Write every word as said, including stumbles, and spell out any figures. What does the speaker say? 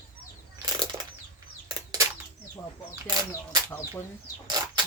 พอปอกใจหนอเขาพ้น.